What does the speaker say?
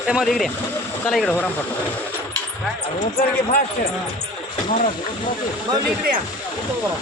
ए मग इकडे या. चला इकडे हो रामफाट. उचल की फास्ट. महाराज, इकडे या.